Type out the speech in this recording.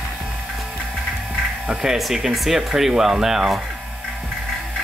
Okay, so you can see it pretty well now.